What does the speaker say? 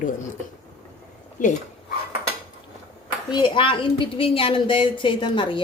വന്ന് അല്ലേ? ഈ ഇൻ ബിറ്റ്വീൻ ഞാൻ എന്താ ചെയ്തെന്നറിയാം.